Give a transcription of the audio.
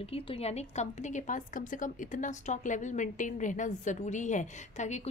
की। तो यानी कंपनी के पास कम से कम इतना stock level maintain रहना ज़रूरी है ताकि कुछ।